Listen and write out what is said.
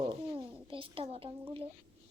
পেস্তা বাদামগুলো।